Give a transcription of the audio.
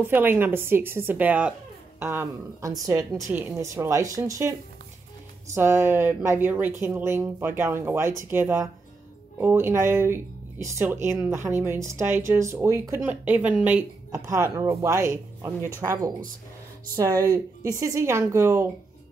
Feeling number 6 is about uncertainty in this relationship. So maybe a rekindling by going away together, or, you know, you're still in the honeymoon stages, or you could even meet a partner away on your travels. So this is a young girl.